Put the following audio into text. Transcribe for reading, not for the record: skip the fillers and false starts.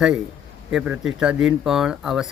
થઈ. એ પ્રતિષ્ઠા દિન પણ આ.